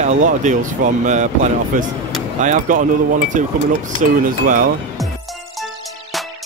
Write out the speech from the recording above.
A lot of deals from Planet Office. I have got another one or two coming up soon as well.